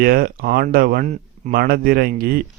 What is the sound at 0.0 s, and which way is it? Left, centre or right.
Speech, right.